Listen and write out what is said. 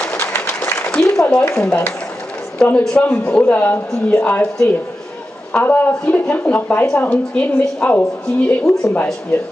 Viele verleugnen das, Donald Trump oder die AfD. Aber viele kämpfen auch weiter und geben nicht auf, die EU zum Beispiel.